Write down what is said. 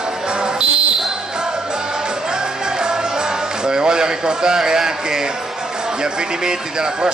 Dove voglio ricordare anche gli avvenimenti della prossima.